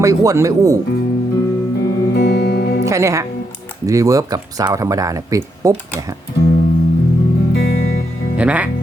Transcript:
ไม่อ้วนไม่อู้ แค่นี้ฮะ reverb กับ sound ธรรมดาเนี่ยปิดปุ๊บเนี่ยฮะ เห็นไหมฮะ